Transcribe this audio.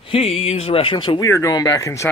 He used the restroom, so we are going back inside.